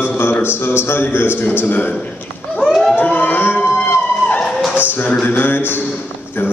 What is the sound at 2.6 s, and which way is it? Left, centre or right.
Emergency vehicle, centre.